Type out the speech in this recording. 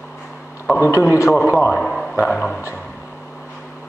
But we do need to apply that anointing.